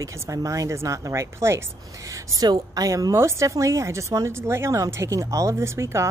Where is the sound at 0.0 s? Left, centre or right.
Right.